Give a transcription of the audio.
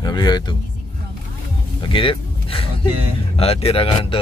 Nak beli itu. Okey, Dip. Okey. Hati jangan.